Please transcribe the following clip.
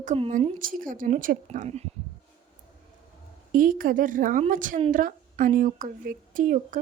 ఒక మంచి కథను చెప్తాను. ఈ కథ రామచంద్ర అనే ఒక వ్యక్తి యొక్క.